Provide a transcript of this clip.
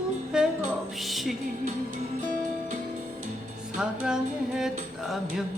후회 없이 사랑했다면.